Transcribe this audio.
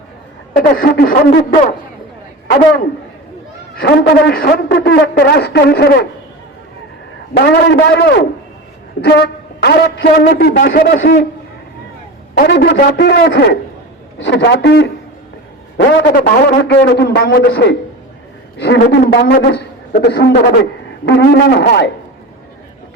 এটা সুখী সমৃদ্ধ এবং সাম্প্রদায়িক সম্প্রীতির একটা রাষ্ট্র হিসেবে বাঙালির বাইরেও যে আরো 54টি ভাষাভাষী অনেকগুলো জাতি রয়েছে, সে জাতির ওরা যাতে ভালো থাকে নতুন বাংলাদেশে, সেই নতুন বাংলাদেশ যাতে সুন্দরভাবে বিনির্মাণ হয়।